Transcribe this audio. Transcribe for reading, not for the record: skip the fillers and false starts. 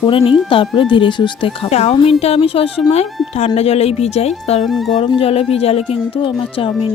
করে নিই, তারপরে ধীরে সুস্থে খাবো। চাউমিনটা আমি সবসময় ঠান্ডা জলেই ভিজাই, কারণ গরম জলে ভিজালে কিন্তু আমার চাউমিন।